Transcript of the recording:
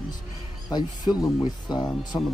They fill them with some of